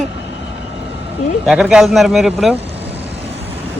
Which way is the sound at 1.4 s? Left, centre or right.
Centre.